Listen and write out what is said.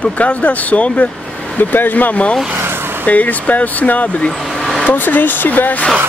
Por causa da sombra do pé de mamão, aí ele espera o sinal abrir. Então se a gente tivesse